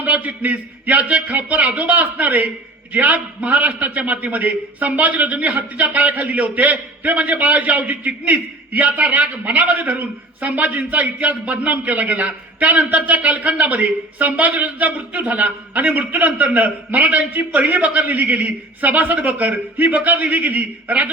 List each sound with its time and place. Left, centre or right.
0.0 s a man's voice: right